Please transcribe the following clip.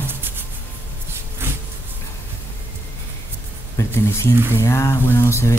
Perteneciente a, bueno, no se ve.